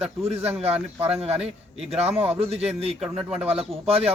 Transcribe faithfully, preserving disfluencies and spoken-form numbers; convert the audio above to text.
Tourism కానీ పరంగా కానీ ఈ గ్రామం అభివృద్ధి చెంది ఇక్కడ ఉన్నటువంటి వాళ్ళకు ఉపాధి.